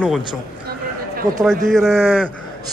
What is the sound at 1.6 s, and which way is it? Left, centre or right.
Speech, centre.